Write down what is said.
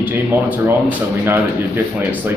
EEG monitor on, so we know that you're definitely asleep.